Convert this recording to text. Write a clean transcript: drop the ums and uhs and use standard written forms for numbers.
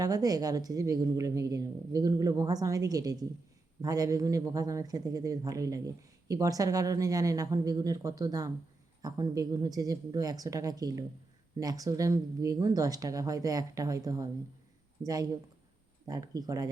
কতক আর হচ্ছে যে বেগুনগুলো ভেজে নেবো। বেগুনগুলো বোঁকা সমেতই কেটেছি। ভাজা বেগুনে বোঁকা সমেত খেতে খেতে বেশ ভালোই লাগে। এই বর্ষার কারণে জানেন এখন বেগুনের কত দাম। এখন বেগুন হচ্ছে যে পুরো 100 টাকা কিলো, মানে 100 গ্রাম বেগুন 10 টাকা, হয়তো একটা হয়তো হবে। যাই হোক, আর কী করা।